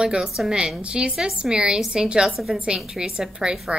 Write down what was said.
Holy Ghost, Amen. Jesus, Mary, St. Joseph, and St. Teresa, pray for